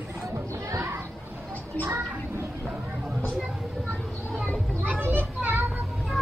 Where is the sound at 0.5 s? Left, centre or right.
Right.